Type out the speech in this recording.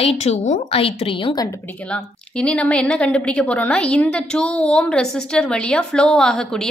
I2வும் I3யும் கண்டுபிடிக்கலாம். இனி நம்ம என்ன கண்டுபிடிக்க போறோம்னா, இந்த 2 ஓம் ரெசிஸ்டர் வழியாக ஃப்ளோ ஆகக்கூடிய